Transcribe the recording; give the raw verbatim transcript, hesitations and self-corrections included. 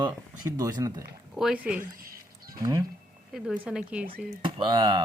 সিদ্ধ হয়েছে না তে? কইছে। হুম। সিদ্ধ হইছে না কি হইছে? বাহ।